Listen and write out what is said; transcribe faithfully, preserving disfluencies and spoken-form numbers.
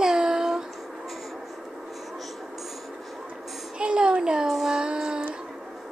Hello. Hello, Noah.